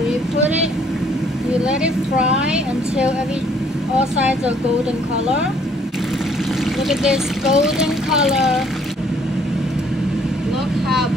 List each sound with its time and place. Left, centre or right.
1.6 s speech: centre
6.9 s speech: centre